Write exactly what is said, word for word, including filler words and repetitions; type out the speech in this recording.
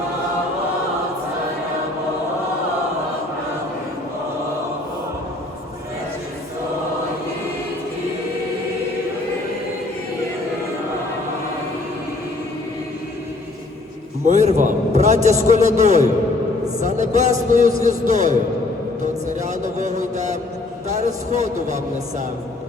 Мир вам, браття, з колядою, за небесною звіздою, до царя нового йдем, дари сходу вам несем.